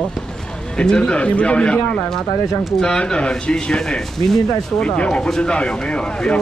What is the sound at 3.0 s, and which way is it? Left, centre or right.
Speech, left.